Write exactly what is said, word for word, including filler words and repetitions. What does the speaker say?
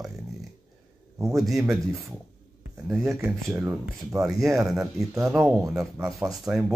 يعني هو ديما défaut. هنايا كنمشي على barrière، هنا ال étalon، هنا مع فاست تايم.